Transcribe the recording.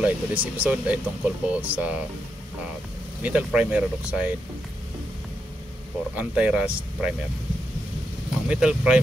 Ito, this episode ay tungkol po sa metal primer oxide for anti-rust primer. Ang metal primer